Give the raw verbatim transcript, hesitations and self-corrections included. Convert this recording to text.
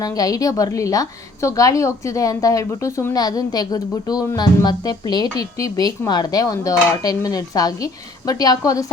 ನನಗೆ ಐಡಿಯಾ ಬರಲಿಲ್ಲ. ಸೊ ಗಾಳಿ ಹೋಗ್ತಿದೆ ಅಂತ ಹೇಳ್ಬಿಟ್ಟು ಸುಮ್ಮನೆ ಅದನ್ನು ತೆಗೆದ್ಬಿಟ್ಟು ನಾನು ಮತ್ತೆ ಪ್ಲೇಟ್ ಇಟ್ಟು ಬೇಕ್ ಮಾಡಿದೆ ಒಂದು ಟೆನ್ ಮಿನಿಟ್ಸ್ ಆಗಿ. ಬಟ್ ಯಾಕೋ ಅದು.